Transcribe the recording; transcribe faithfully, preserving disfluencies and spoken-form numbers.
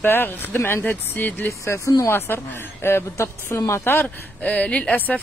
خدم عند هذا السيد اللي في النواصر، آه، بالضبط في المطار. آه، للأسف.